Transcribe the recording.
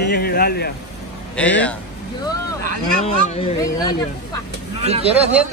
¿Quién es Idalia? Ella. Yo. Ah, ella, Idalia. Si quieres, siéntate.